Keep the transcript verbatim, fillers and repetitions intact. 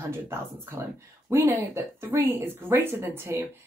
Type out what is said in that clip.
Hundred thousands column. We know that three is greater than two.